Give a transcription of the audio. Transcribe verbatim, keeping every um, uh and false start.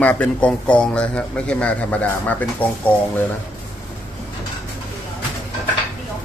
มาเป็นกองกองเลยฮะไม่ใช่มาธรรมดามาเป็นกองกองเลยนะ